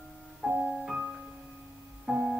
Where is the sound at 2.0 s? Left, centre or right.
Centre.